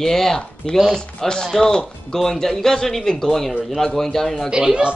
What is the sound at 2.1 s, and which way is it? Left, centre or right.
A man's voice, centre.